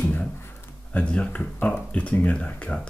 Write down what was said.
Final, à dire que A est égal à 4.